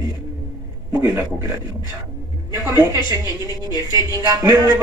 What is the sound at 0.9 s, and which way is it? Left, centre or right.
Speech, right.